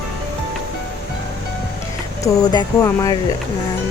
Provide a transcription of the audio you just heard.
তো দেখো আমার।